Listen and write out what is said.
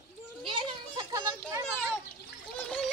Gelin takalım. Ver bana.